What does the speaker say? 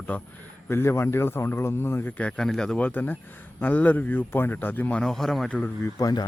കേട്ടോ. വലിയ വണ്ടികളുടെ സൗണ്ടുകളൊന്നും നിങ്ങൾക്ക് കേൾക്കാനില്ല. അതുപോലെ തന്നെ നല്ലൊരു വ്യൂ പോയിന്റ് കേട്ടോ, അതിമനോഹരമായിട്ടുള്ളൊരു വ്യൂ പോയിന്റാണ്.